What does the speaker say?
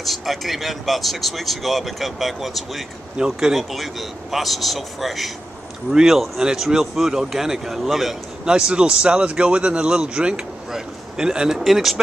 I came in about 6 weeks ago. I've been coming back once a week. No kidding. You won't believe the pasta's so fresh. Real, and it's real food, organic. I love it. Nice little salad to go with it and a little drink. Right. And inexpensive.